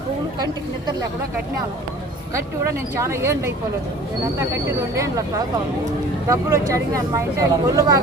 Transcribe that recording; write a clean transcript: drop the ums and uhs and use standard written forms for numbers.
పువ్వులు కంటికి నిద్ర లేకుండా కట్టినాను. కట్టి కూడా నేను చాలా ఏళ్ళు అయిపోలేదు. నేనంతా కట్టి 2 ఏళ్ళు అట్లా అవుతా ఉంది. డబ్బులు వచ్చి అడిగినాను. మా ఇంటి ఆయన ఒళ్ళు బాగా.